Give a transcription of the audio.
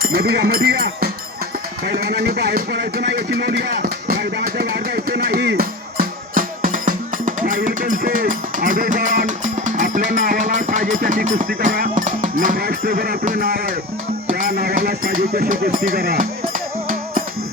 मधी या, मधी या. पैलवानांनी बाहेर पडायचं नाही याची नोंद घ्या. मैदानाच्या बाहेर जायचं नाही. साहिल कंसे, अभय चव्हाण, आपल्या नावाला साजेची अशी कुस्ती करा. महाराष्ट्रभर आपलं नाव आहे, त्या नावाला साजेची अशी कुस्ती करा.